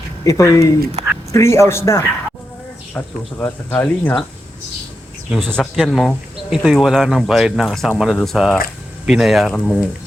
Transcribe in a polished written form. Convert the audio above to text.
Ito'y 3 hours na. At kung sakasakali nga, yung sasakyan mo, ito'y wala nang bayad na kasama na doon sa pinayaran mong.